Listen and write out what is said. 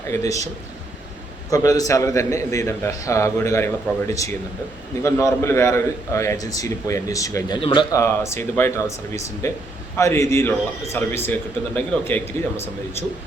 ഏകദേശം കുഴപ്പമില്ലാത്ത സാലറി തന്നെ എന്ത് ചെയ്യുന്നുണ്ട്, വീട് കാര്യങ്ങൾ പ്രൊവൈഡ് ചെയ്യുന്നുണ്ട്. നിങ്ങൾ നോർമൽ വേറെ ഒരു ഏജൻസിയിൽ പോയി അന്വേഷിച്ച് കഴിഞ്ഞാൽ നമ്മുടെ സേതുബായ് ട്രാവൽ സർവീസിന്റെ ആ രീതിയിലുള്ള സർവീസ് കിട്ടുന്നുണ്ടെങ്കിൽ ഓക്കെ, അഗ്രി, നമ്മൾ സമ്മതിച്ചു.